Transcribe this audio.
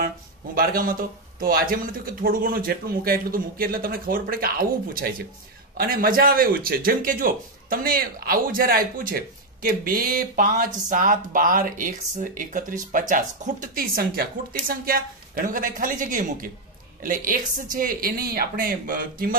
હું બારગામ હતો, તો આજે મને થયું કે થોડું ઘણું જેટલું મુકાય એટલું તો મૂકીએ, એટલે તમને ખબર પડે કે આવું પૂછાય છે અને મજા આવે એવું જ છે. જેમ કે જો તમને આવું જ્યારે આપ્યું છે કે 2, 5, 7, 12, 1, 31, 50, ખૂટતી સંખ્યા, ખૂટતી સંખ્યા ઘણી વખત ખાલી જગ્યાએ મૂકીએ, એટલે એક્સ છે એની આપણે કિંમત.